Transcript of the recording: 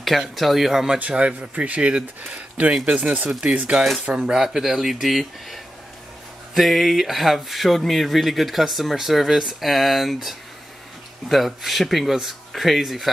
Can't tell you how much I've appreciated doing business with these guys from RapidLED. They have showed me really good customer service, and the shipping was crazy fast.